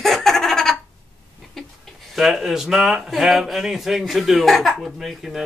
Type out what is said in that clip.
That does not have anything to do with making